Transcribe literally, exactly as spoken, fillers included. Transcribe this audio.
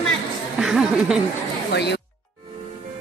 For you.